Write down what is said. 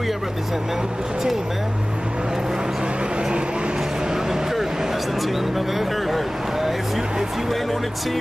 You represent, man? What's your team, man? Melon Kirk. That's the team, Melon Kirk. If you ain't on the team,